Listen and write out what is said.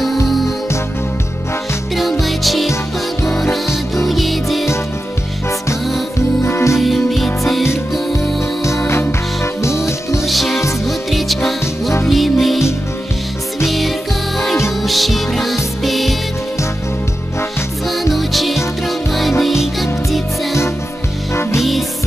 Трамвайчик по городу едет с попутным ветерком. Вот площадь, вот речка, вот длинный сверкающий проспект. Звоночек трамвайный, как птица, весело.